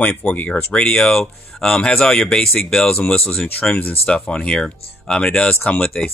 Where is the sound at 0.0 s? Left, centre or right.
Left.